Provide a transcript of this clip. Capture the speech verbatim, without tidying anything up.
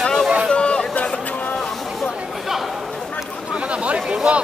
정현아 머리.